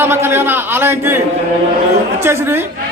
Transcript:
కళ్యాణ ఆలయంకి ఇచ్చేసి.